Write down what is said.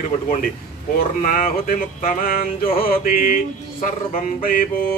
పట్టుకోండి. పూర్ణాహుతి ముత్తమాంజుహోతి సర్వం వై.